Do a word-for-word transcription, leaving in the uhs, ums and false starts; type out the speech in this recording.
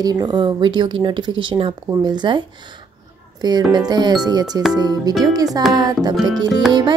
Video की notification आपको मिल जाए। फिर मिलते हैं ऐसे ही अच्छे से वीडियो के साथ, तब तक के लिए बाय।